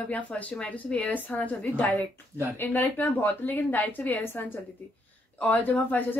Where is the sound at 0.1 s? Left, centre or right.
Left.